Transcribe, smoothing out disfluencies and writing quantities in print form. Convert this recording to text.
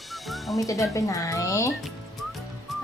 น้องมีจะเดินไปไหน?